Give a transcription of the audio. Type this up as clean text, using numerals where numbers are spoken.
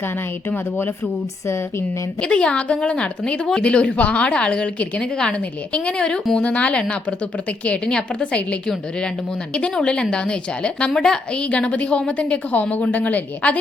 ായിട്ടും അതുപോലെ ഫ്രൂട്ട്സ്, പിന്നെ ഇത് യാഗങ്ങൾ നടത്തുന്ന ഇതുപോലെ ഇതിൽ ഒരുപാട് ആളുകൾക്ക് ഇരിക്കും. നിങ്ങൾക്ക് കാണുന്നില്ലേ? ഇങ്ങനെ ഒരു 3-4 എണ്ണം അപ്പുറത്തും ഇപ്പുറത്തൊക്കെ ആയിട്ട് ഇനി അപ്പുറത്തെ സൈഡിലേക്കും ഉണ്ട് ഒരു 2-3 എണ്ണം. ഇതിനുള്ളിൽ എന്താന്ന് വെച്ചാൽ നമ്മുടെ ഈ ഗണപതി ഹോമത്തിന്റെ ഒക്കെ ഹോമകുണ്ടങ്ങളല്ലേ, അതിൽ